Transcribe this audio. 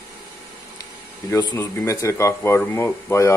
Biliyorsunuz 1 metrelik akvaryumu bayağı